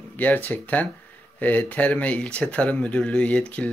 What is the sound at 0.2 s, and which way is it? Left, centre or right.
A man's voice, left.